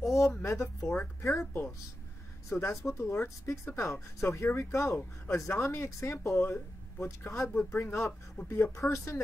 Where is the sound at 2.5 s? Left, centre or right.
Left.